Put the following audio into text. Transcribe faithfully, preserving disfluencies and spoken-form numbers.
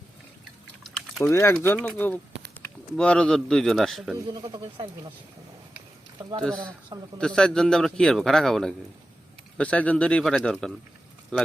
ওই একজন বড় জোর দুইজন আসবেন। দুজনের কথা করে চারজন আসে। তো চারজন দিয়ে আমরা কি করবো, খারাপ খাবো নাকি? ওই চারজন ধরেই পাঠাই দরকার।